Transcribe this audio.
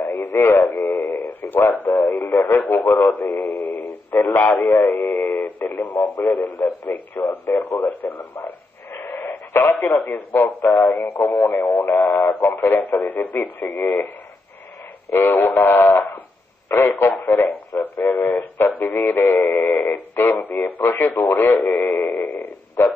Idea che riguarda il recupero dell'area e dell'immobile del vecchio albergo Castellammare. Stamattina si è svolta in comune una conferenza dei servizi che è una preconferenza per stabilire tempi e procedure dal